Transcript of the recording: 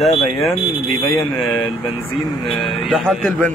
ده بيان بيبين البنزين. ده حالة البنزين.